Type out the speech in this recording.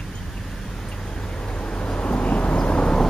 (no speech)